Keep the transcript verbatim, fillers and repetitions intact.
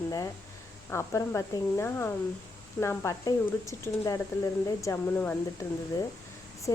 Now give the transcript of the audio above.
இருந்தேன். அப்புறம் பார்த்திங்கன்னா நான் பட்டையை உரிச்சிட்டு இருந்த இடத்துலேருந்தே ஜம்முன்னு வந்துட்டு இருந்தது. சரி.